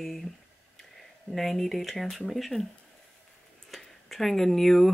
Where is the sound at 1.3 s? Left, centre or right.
Centre.